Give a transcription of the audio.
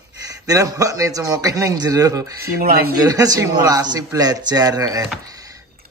Dilebokne cemoke ning jero. Simulasi. Ning jero simulasi belajar, heeh.